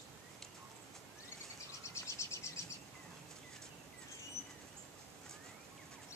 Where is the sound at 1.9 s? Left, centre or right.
Left.